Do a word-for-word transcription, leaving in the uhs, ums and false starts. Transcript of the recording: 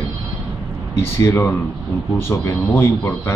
Hicieron un curso que es muy importante.